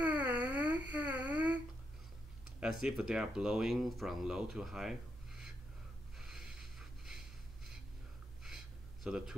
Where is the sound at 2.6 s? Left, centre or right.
Centre.